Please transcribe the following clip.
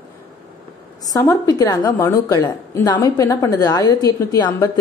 சமர்ப்பிக்கிறாங்க மனுக்களை. இந்த அமைப்பு என்ன பண்ணுது? 1850.